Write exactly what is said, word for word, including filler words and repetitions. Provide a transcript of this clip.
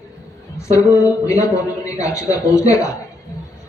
सर्व महिला पौर्णिमेने अक्षता पोहोचल्या का?